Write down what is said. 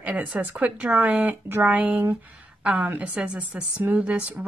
And it says quick drying. It says it's the smoothest